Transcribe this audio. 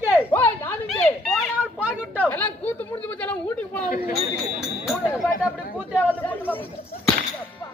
ஓய், நான் இங்கே. போனால் போகட்டும். எல்லாம் கூத்து முடிஞ்சு போச்சு, எல்லாம் வீட்டுக்கு போலாம் உங்க வீட்டுக்கு. வீட்டுக்கு போயிட்டு அப்படி கூத்தே வந்து கூத்து.